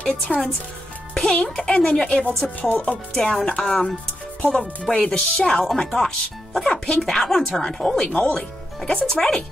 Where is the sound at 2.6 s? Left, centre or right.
Left.